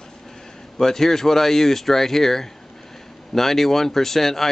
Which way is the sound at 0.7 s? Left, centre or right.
Centre.